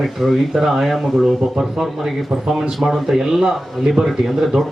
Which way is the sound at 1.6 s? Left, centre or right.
Centre.